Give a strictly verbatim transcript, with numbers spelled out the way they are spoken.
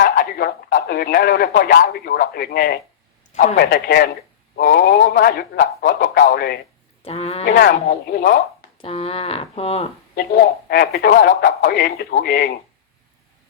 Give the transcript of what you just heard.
อาจจะอยู่หลักอื่นนะแล้วเลยพ่อย้ายไปอยู่หลักอื่นไง เอาแปดใส่แทนโอ้มาอยู่หลักร้อยตัวเก่าเลย จ้า ไม่น่ามองอย่างนี้เนาะ จ้าพ่อ เป็นว่าเออเป็นว่าเรากลับเอาเองจะถูกเอง